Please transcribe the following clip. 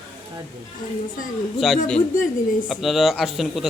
4 দিন। বুধবার দিন। আপনারা আসছেন কোথা?